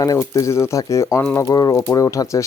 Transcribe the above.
উত্তেজিত থাকে, অন্য গরুর ওপরে ওঠার চেষ্টা।